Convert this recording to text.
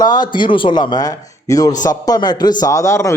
தீர்வு சொல்லாமல் இது ஒரு சப்ப மேட்ரு, சாதாரண.